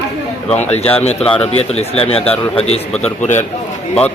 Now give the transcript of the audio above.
এবং আল জামিয়াতুল আরবিয়াতুল ইসলামিয়া দারুল হাদিস বদরপুরের।